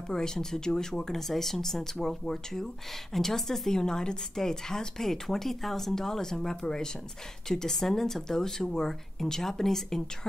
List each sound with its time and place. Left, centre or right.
0.1 s speech: centre
3.8 s speech: centre